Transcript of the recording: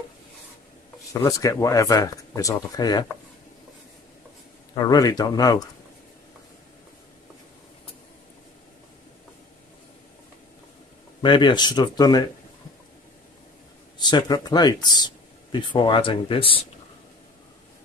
So let's get whatever is on here. I really don't know. Maybe I should have done it separate plates before adding this.